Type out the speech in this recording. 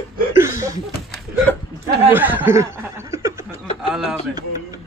Al abi.